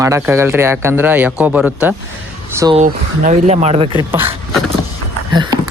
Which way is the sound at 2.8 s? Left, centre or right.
Right.